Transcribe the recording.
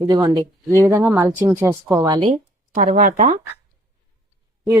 ఇదిగోండి, ఈ విధంగా మల్చింగ్ చేసుకోవాలి. తర్వాత ఈ